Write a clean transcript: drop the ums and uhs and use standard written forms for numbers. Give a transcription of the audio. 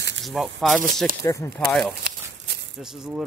There's about 5 or 6 different piles. This is a little